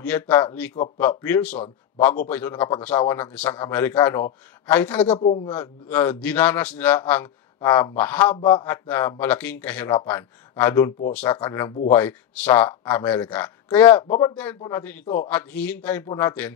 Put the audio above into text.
Julieta Licop Pearson, bago pa ito nakapag-asawa ng isang Amerikano, ay talaga pong dinanas nila ang mahaba at malaking kahirapan doon po sa kanilang buhay sa Amerika. Kaya babantayan po natin ito at hihintayin po natin.